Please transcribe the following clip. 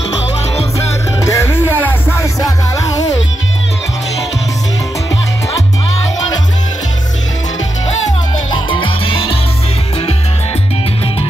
¡Que viva la salsa, carajo!